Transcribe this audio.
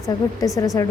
घट्टसर असा.